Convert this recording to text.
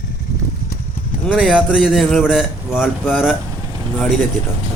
അങ്ങനെ യാത്ര ചെയ്ത് ഞങ്ങളിവിടെ വാൽപ്പാറ അങ്ങാടിയിലെത്തിട്ടോ.